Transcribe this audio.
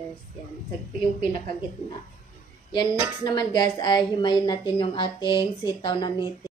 Yan, yung pinakagitna. Yan, next naman guys ay himayin natin yung ating sitaw na native.